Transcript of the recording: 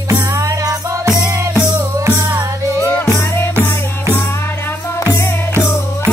વાડામાં વેલો આવે. અરે મારી વાડામાં વેલો.